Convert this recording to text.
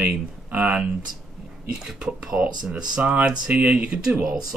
And you could put ports in the sides here. You could do all sorts.